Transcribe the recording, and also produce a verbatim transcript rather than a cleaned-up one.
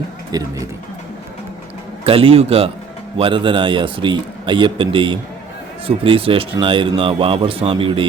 എരുമേലി. കലിയുഗ വരദനായ ശ്രീ അയ്യപ്പന്റെയും സുപ്രീശ്രേഷ്ഠനായിരുന്ന വാവർ സ്വാമിയുടെയും.